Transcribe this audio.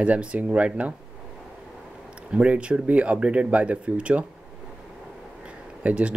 As I'm seeing right now, but it should be updated by the future. Let's just